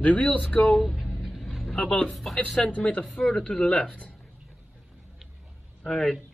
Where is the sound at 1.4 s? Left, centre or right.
Centre.